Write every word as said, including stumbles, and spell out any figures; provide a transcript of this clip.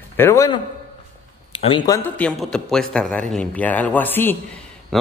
Pero bueno, a mí, ¿cuánto tiempo te puedes tardar en limpiar algo así?